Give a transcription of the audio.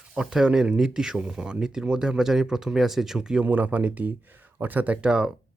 অর্থায়নের নীতিসমূহ। নীতির মধ্যে আমরা জানি প্রথমে আছে ঝুঁকি ও মুনাফা নীতি, অর্থাৎ একটা